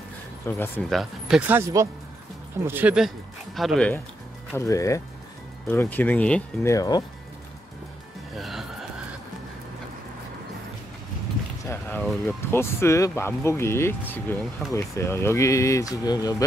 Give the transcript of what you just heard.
그런 것 같습니다. 140원? 한번 최대? 하루에 이런 기능이 있네요. 자, 우리가 토스 만보기 지금 하고 있어요. 여기 지금.